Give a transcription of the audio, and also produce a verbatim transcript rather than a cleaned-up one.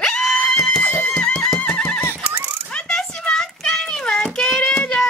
私ばっかり負けるじゃ。